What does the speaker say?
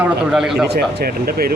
അവിടെ തൊഴിലാളികളുടെ അവസ്ഥ. ചേട്ടന്റെ പേര്.